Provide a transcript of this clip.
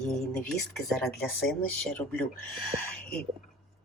Невістки, зараз для сина ще роблю. І